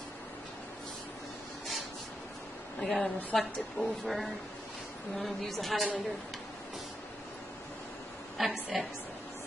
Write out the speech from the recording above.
I gotta reflect it over. I'm gonna use a highlighter. X-axis.